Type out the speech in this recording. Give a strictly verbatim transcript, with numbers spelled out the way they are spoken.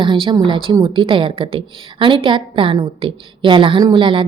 लहानशा मुलाची मूर्ती तयार करते आणि त्यात प्राण ओतते. या लहान मुलाला.